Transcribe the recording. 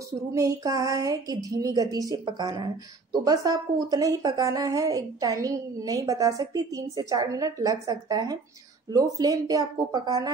शुरू में ही कहा है कि धीमी गति से पकाना है, तो बस आपको उतना ही पकाना है। एक टाइमिंग नहीं बता सकती, 3 से 4 मिनट लग सकता है। लो फ्लेम पे आपको पकाना।